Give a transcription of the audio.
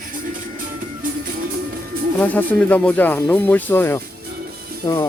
하나 샀습니다, 모자. 너무 멋있어요.